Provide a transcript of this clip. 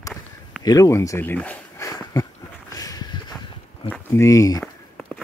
Elu on selline. Vot nii.